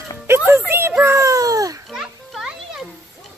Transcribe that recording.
It's a zebra! That's funny.